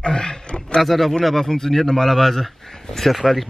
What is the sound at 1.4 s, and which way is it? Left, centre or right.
Speech, centre.